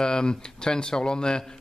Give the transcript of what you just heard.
tensile on there.